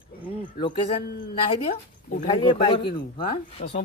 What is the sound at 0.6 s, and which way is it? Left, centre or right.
Speech, left.